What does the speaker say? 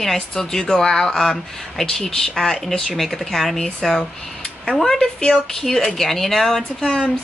And I still do go out. I teach at Industry Makeup Academy, so I wanted to feel cute again, you know, and sometimes